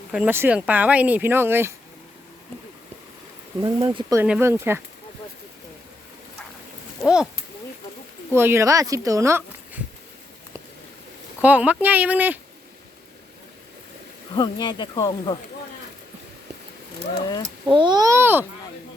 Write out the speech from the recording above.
เพิ่นมาเสื่องปลาไว้นี่พี่น้องเอ้ย เบิ่งเบิ่งสิเปิดให้เบิ่งจ้ะ โอ้ กลัวอยู่แล้วว่า10ตัวเนาะ ของมักใหญ่มั้งนี่ ของใหญ่แต่ของบ่ โอ้